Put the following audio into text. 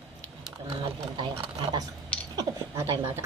Ito mga tayo. Gatas. Bata yung bata.